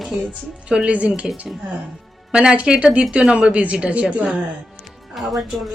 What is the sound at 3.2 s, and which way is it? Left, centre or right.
Speech, right.